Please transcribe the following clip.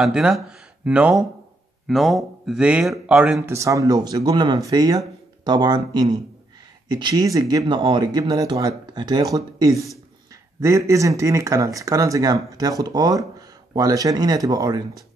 عندنا no, no, there aren't some loaves، الجملة منفية طبعا any. Cheese الجبنة are، الجبنة لا تعد، هتاخد is. There isn't any canals، canals جمع، هتاخد are، وعلشان any هتبقى aren't.